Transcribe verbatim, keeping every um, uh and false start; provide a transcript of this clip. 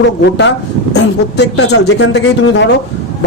গোটা প্রত্যেকটা চাল যেখান থেকেই তুমি ধরো।